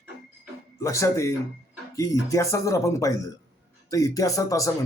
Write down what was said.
लक्षात येईल की इतिहासात जर आपण पाहिलं तर इतिहासात असं.